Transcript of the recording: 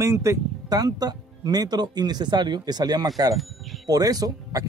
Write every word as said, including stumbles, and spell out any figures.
Tanta metro innecesario que salía más cara. Por eso aquí